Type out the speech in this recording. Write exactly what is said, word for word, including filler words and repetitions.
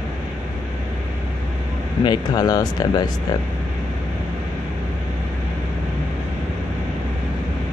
Make color step by step.